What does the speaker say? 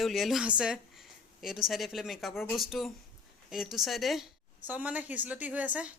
উলিয়াই লোৱা আছে। এইটো চাইডে এইফালে মেকআপৰ বস্তু, এইটো চাইডে চব মানে সিঁচলতি হৈ আছে।